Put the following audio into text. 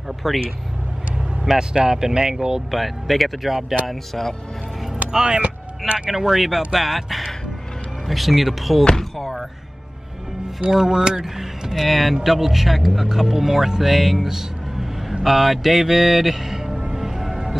Are pretty messed up and mangled, but they get the job done, so I'm not gonna worry about that. I actually need to pull the car forward and double check a couple more things. David is